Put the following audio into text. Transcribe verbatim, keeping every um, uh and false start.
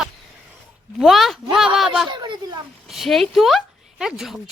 বাহ বাহ বাহ বাহ, করে দিলাম। সেই তো এক ঝক।